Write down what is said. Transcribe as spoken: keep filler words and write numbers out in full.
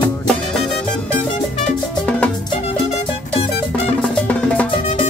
(no speech)